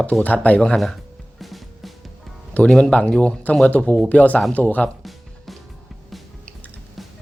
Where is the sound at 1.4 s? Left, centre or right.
Centre.